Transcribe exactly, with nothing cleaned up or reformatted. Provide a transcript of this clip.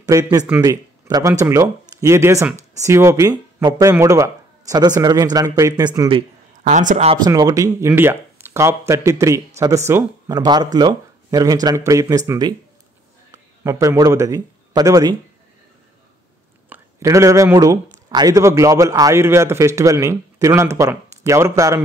ప్రయత్నిస్తుంది? ప్రపంచంలో ఏ దేశం సిఓపి ముప్పై మూడవ సదస్సు నిర్వహించడానికి ప్రయత్నిస్తుంది? ఆన్సర్ ఆప్షన్ ఒకటి India. COP thirty three సదస్సు మన భారత్లో నిర్వహించడానికి ప్రయత్నిస్తుంది, ముప్పై మూడవది అది. పదవది, రెండు వేల ఇరవై మూడు ఐదవ గ్లోబల్ ఆయుర్వేద ఫెస్టివల్ని తిరువనంతపురం ఎవరు ప్రారంభించారు?